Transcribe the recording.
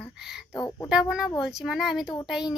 তো উঠাবো না বলছি, মানে আমি তো ওটাই।